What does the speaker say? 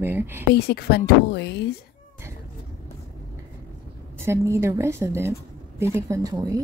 Bear. Basic Fun Toys. Send me the rest of them. Basic Fun Toys.